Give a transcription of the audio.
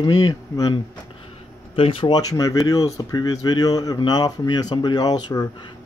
Me, then thanks for watching my videos, the previous video. If not off of me or somebody else, or